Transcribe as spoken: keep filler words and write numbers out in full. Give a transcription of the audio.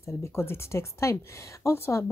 Because it takes time. Also.